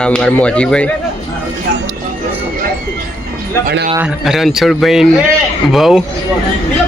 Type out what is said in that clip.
અમારા મોજીભાઈ અને આ રણછોડભાઈ વહુ.